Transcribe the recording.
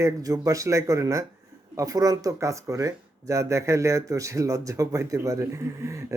এক জুব্বা সেলাই করে না, অফুরন্ত কাজ করে, যা দেখাইলে হয়তো সে লজ্জাও পাইতে পারে।